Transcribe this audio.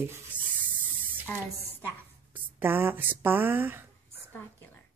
Staff. Spa. Spacular.